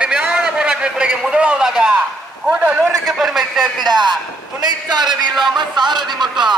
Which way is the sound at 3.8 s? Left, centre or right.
Right.